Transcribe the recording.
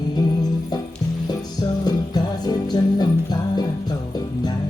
โซกาเสียจนน้ำตาตกใน